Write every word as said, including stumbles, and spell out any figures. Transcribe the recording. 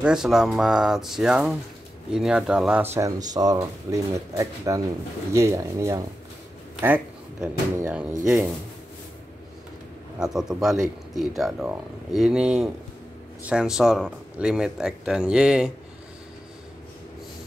Oke, selamat siang. Ini adalah sensor limit X dan Y ya. Ini yang X dan ini yang Y. Atau terbalik? Tidak dong. Ini sensor limit X dan Y.